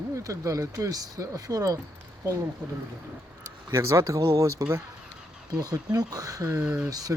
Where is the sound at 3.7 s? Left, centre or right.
Right.